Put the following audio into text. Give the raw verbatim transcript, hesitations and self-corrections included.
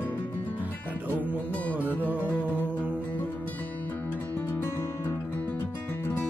I don't want one at all.